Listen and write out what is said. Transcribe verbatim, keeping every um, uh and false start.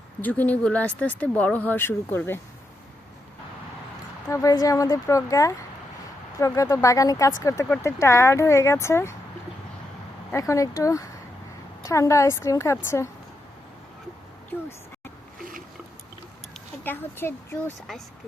জুকিনিগুলো আস্তে আস্তে বড় হওয়া শুরু করবে। তারপরে যে আমাদের প্রজ্ঞা, প্রজ্ঞা তো বাগানে কাজ করতে করতে টায়ার্ড হয়ে গেছে, এখন একটু ঠান্ডা আইসক্রিম খাচ্ছে। জুস, এটা হচ্ছে juice ice cream.